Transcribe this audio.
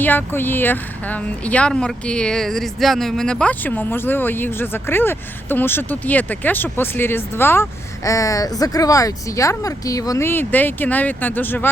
Ніякої ярмарки різдвяної ми не бачимо, можливо, їх вже закрили, тому що тут є таке, що після Різдва закривають ці ярмарки, і вони деякі навіть не доживають.